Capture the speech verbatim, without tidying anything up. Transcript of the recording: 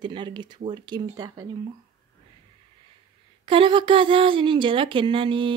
Hin argitu warqiin bitaafan immoo. Kana fakkaataa isiniin jedha kennanii.